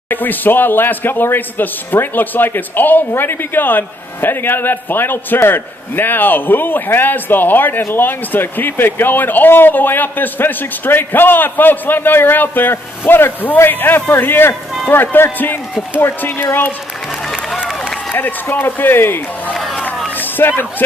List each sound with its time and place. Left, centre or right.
0.1 s speech: left
18.5 s speech: left
20.2 s a sound: left